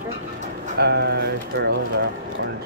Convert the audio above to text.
For all the orange.